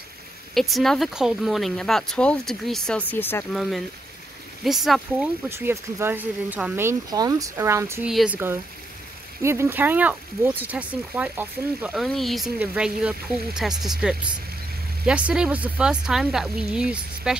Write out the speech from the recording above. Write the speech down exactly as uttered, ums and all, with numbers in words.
It's another cold morning, about twelve degrees Celsius at the moment. This is our pool, which we have converted into our main pond around two years ago. We have been carrying out water testing quite often, but only using the regular pool tester strips. Yesterday was the first time that we used special